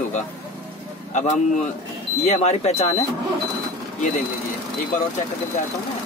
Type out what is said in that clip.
होगा। अब हम, ये हमारी पहचान है, ये देख लीजिए, एक बार और चेक करके बताता हूँ मैं।